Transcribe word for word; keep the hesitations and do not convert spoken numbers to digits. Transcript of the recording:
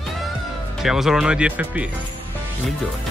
Siamo solo noi di F P, i migliori.